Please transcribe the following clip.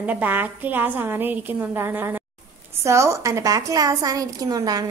അതിന്റെ ബാക്കിൽ ആ സാധനം ഇരിക്കുന്നുണ്ടാണ്. സോ അതിന്റെ ബാക്കിൽ ആ സാധനം ഇരിക്കുന്നുണ്ടാണ്.